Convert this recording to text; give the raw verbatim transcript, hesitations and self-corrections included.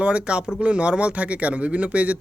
সালোয়ারের কাপড়গুলো নর্মাল থাকে কেন? বিভিন্ন পেজে।